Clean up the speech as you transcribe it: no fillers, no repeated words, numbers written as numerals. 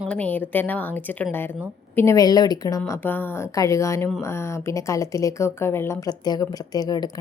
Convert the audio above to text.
ഞങ്ങൾ നേരത്തെ തന്നെ വാങ്ങിച്ചിട്ടുണ്ടായിരുന്നു. പിന്നെ വെള്ളം എടുക്കണം, അപ്പോൾ കഴുകാനും പിന്നെ കലത്തിലേക്കൊക്കെ വെള്ളം പ്രത്യേകം പ്രത്യേകം എടുക്കണം.